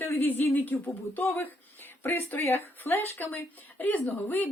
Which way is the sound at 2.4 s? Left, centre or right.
Left.